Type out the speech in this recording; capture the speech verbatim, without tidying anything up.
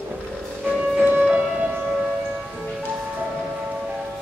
(no speech)